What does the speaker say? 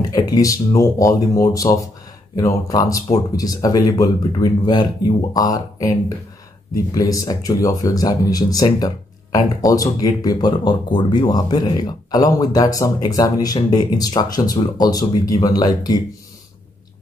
At least know all the modes of transport which is available between where you are and the place actually of your examination center, and also gate paper और code भी वहां पे रहेगा। Along with that, some examination day instructions will also be given, like कि